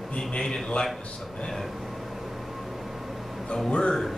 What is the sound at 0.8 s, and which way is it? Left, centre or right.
Speech, left.